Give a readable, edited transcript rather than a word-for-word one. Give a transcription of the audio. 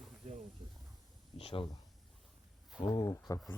Güzel olacak. İnşallah. Oo, karpuz.